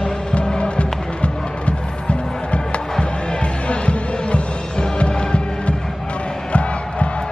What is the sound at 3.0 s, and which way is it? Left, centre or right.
Music, left.